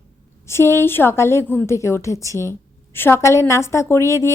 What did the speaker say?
সেই সকালে ঘুম থেকে উঠেছি। সকালে নাস্তা করিয়ে দিয়ে।